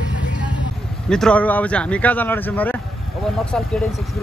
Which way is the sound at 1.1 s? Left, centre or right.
Centre.